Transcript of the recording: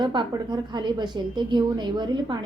पापडखार खाली बसेल, ते घेऊ नये. वरील पाणी.